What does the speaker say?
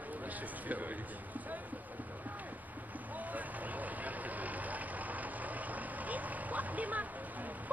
What?